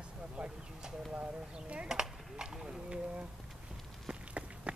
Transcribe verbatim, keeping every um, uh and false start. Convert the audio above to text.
Ask them if I could use their ladder, honey. Yeah.